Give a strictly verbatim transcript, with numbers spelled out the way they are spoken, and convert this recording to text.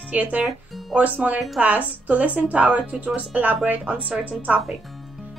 Theater or smaller class to listen to our tutors elaborate on certain topic.